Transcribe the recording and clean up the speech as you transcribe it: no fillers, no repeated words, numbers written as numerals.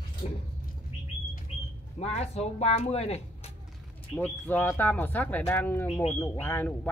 Mã số 30 này. Một giò tam màu sắc này đang một nụ, hai nụ,